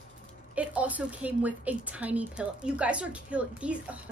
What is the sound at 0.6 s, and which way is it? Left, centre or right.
A woman's voice, centre.